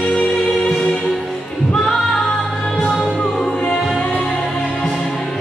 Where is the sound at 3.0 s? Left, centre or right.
Centre.